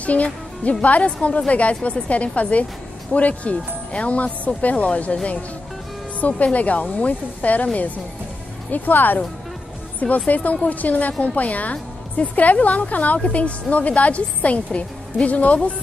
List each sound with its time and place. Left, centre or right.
0.0 s a woman's voice: left